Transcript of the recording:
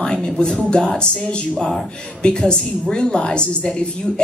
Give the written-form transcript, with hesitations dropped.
Alignment with who God says you are, because he realizes that if you